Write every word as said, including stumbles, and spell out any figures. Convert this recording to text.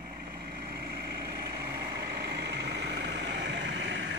(no speech)